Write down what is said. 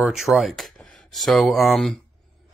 Trike. So,